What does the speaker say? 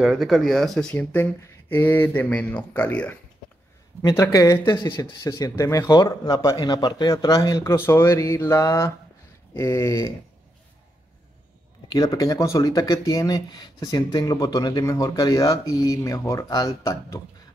De calidad se sienten de menos calidad. Mientras que este sí se siente mejor en la parte de atrás en el crossover y aquí la pequeña consolita que tiene, se sienten los botones de mejor calidad y mejor al tacto.